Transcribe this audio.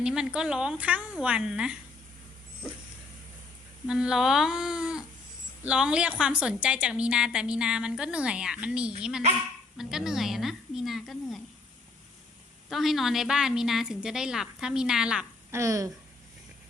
นี้มันก็ร้องทั้งวันนะ มันร้อง ร้องเรียกความสนใจจากมีนาแต่มีนามันก็เหนื่อยอะ่ะ มันหนีมันก็เหนื่อยอะนะมีนาก็เหนื่อย ต้องให้นอนในบ้านมีนาถึงจะได้หลับ ถ้ามีนาหลับ เออ